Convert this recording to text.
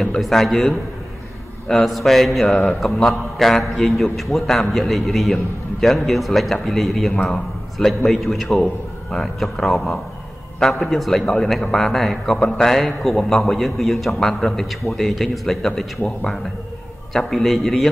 ដោយសារយើងស្វែងកំណត់ការទាញយកឈ្មោះតាមរយៈលេខរៀងអញ្ចឹងយើង select ចាប់ពីលេខរៀងមក select 3ជួរឈរបាទចុះក្រោមមកតាមពិតយើង select ដល់នេះក៏បានដែរក៏ប៉ុន្តែគោលបំណងរបស់យើងគឺយើងចង់បានត្រឹមតែឈ្មោះទេអញ្ចឹងយើង select ត្រឹមតែឈ្មោះបានដែរចាប់ពីលេខរៀង។